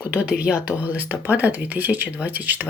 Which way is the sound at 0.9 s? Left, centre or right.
Right.